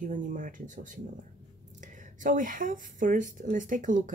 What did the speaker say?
Even imagine so similar. So we have first, let's take a look.